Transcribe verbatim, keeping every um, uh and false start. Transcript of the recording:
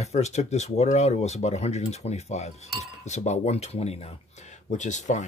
I first took this water out, it was about a hundred and twenty-five. It's, it's about one twenty now, which is fine.